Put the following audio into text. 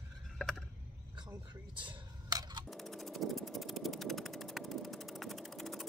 Concrete.